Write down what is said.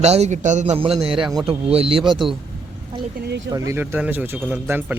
കിട്ടാതെ നമ്മൾ നേരെ അങ്ങോട്ട് പോവല്ലേ പാത്തു? പള്ളിയിലോട്ട് തന്നെ ചോദിച്ചു നോക്കുന്നു. എന്താണ് പള്ളി?